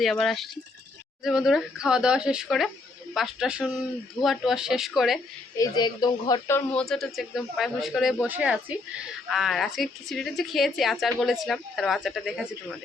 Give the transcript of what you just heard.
আবার আসছি। যে বন্ধুরা, খাওয়া দাওয়া শেষ করে বাসন ধোয়া টোয়া শেষ করে এই যে একদম ঘরটর মোচা টোচা একদম পায় করে বসে আছি। আর আজকে খিচুড়িটা যে খেয়েছি, আচার বলেছিলাম, তার আচারটা দেখাচ্ছি তোমাদের।